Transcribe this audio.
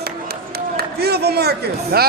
Beautiful, Marcus.